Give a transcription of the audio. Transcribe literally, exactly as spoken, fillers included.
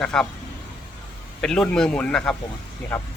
นะครับ เป็นรุ่นมือหมุนนะครับผมนี่ครับ